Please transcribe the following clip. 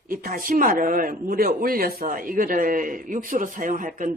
이 다시마를 물에 울려서 이거를 육수로 사용할 건데.